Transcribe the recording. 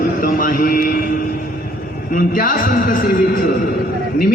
उत्तम आहे. म्हणून त्या संत सेवेचं.